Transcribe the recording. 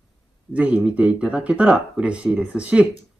ぜひ見ていただけたら嬉しいですし、